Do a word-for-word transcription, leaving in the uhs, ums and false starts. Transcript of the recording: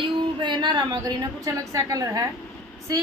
You ना Rama green है, कुछ अलग सा कलर है।